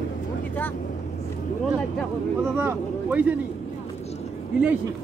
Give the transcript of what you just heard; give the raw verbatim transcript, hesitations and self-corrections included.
ও দাদা, কইছে নি? দিলেইছি।